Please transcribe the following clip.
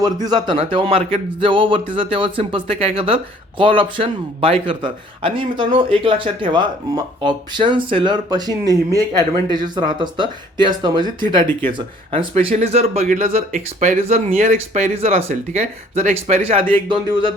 वरती जातं ना, तेव्हा मार्केट जेव्हा वरती जातं तेव्हा सिम्पल ते काय करतात? Call option buy करतात. आणि मित्रांनो, एक लक्षात ठेवा, ऑप्शन सेलरपाशी नेहमी एक ॲडव्हान्टेजेस राहत असतं, ते असतं म्हणजे थिटा डिकेचं. आणि स्पेशली जर बघितलं, जर एक्सपायरी जर नियर एक्सपायरी जर असेल, ठीक आहे, जर एक्सपायरीच्या आधी 1-2 दिवस जर.